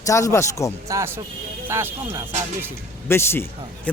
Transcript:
চাষবাস কম? চাষ কম না, চাষ বেশি। বেশি।